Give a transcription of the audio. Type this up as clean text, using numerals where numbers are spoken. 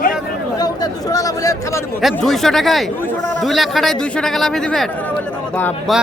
200 টাকায় 2 লাখ খাটায় 200 টাকা লাভে দিবেন বাবা।